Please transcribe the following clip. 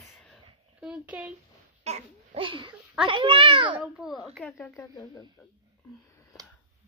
Okay. I can't even get open. Okay.